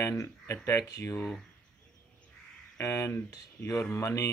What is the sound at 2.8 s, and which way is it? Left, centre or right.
Speech, left.